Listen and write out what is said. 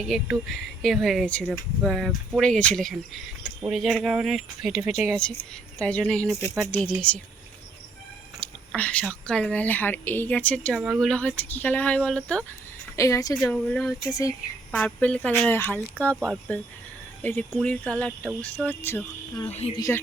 একটু এ হয়ে গেছিলো, পড়ে গেছিলো এখানে, তো পড়ে যাওয়ার কারণে ফেটে ফেটে গেছে, তাই জন্য এখানে পেপার দিয়ে দিয়েছি। আর সকালবেলা। আর এই গাছের জবাগুলো হচ্ছে কী কালার হয় বলো তো? এই গাছের জবাগুলো হচ্ছে সেই পার্পেল কালার হয়, হালকা পার্পেল। এই যে কুঁড়ির কালারটা বুঝতে পারছো? এদিকে।